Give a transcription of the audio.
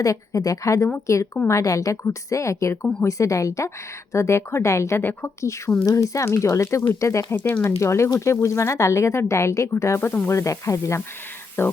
দেখায় দেবো কিরকম মা ডালটা ঘুটছে আর কিরকম হয়েছে ডালটা। তো দেখো ডালটা দেখো কি সুন্দর হয়েছে। আমি জলেতে ঘুরতে দেখাইতে মানে জলে ঘুরলে বুঝবা না, তার লেগে ধর ডালটাই ঘোটার পর তোমাকে দেখাই দিলাম। তো।